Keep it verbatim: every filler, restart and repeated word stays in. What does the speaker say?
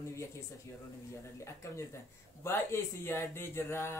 Biyya keessa fi warroonni biyya alaallee akkam jirtan? Baay'ee isin yaaddee jirra.